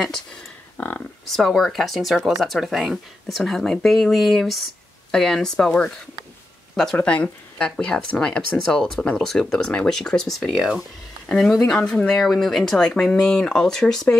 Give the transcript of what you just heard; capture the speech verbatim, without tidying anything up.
Um, spell work, casting circles, that sort of thing. This one has my bay leaves, again, spell work, that sort of thing. Back we have some of my Epsom salts with my little scoop that was in my witchy Christmas video. And then moving on from there, we move into like my main altar space.